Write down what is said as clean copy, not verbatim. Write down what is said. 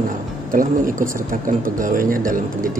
Telah mengikutsertakan pegawainya dalam pendidikan.